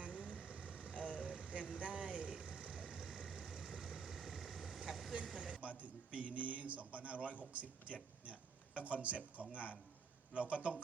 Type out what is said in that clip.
ยังได้ ขับเคลื่อนภาร มาถึงปีนี้ 2567 เนี่ยและคอนเซปต์ของงาน เราก็ต้อง